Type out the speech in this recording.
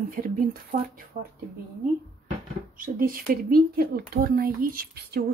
Fierbint foarte, foarte bine. Și deci fierbinte îl torn aici peste.